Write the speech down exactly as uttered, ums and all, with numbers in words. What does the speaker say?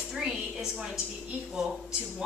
three is going to be equal to one.